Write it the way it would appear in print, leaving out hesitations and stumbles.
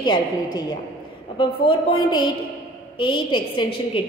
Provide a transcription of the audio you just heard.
Calculate ചെയ്യാം. അപ്പം 4.88 extension കിട്ടി.